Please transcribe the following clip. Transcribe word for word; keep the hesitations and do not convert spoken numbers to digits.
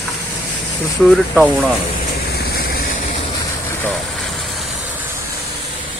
തൃശ്ശൂർ ടൗണാണ് കേട്ടോ.